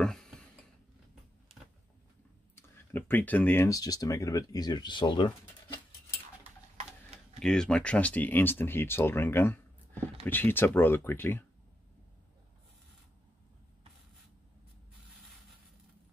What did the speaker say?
I'm going to pre-tin the ends just to make it a bit easier to solder. I use my trusty instant heat soldering gun, which heats up rather quickly.